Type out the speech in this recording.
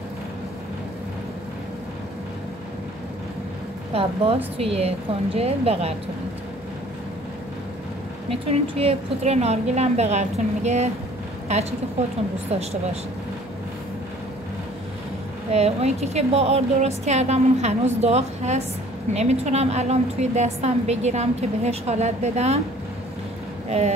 و باز توی کنجد بغلتونید. می‌تونید توی پودر نارگیل هم بغلتون، می‌گه هرچی که خودتون دوست داشته باشید. اون یکی که با آرد درست کردم اون هنوز داغ هست، نمی‌تونم الان توی دستم بگیرم که بهش حالت بدم.